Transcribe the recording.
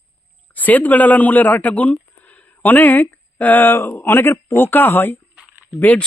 শ্বেত বেড়ালার মূলের আরেকটা গুণ, অনেকের পোকা হয়, বেড।